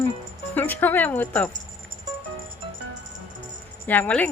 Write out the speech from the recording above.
เจ้าแม่มือตบ อยากมาเล่น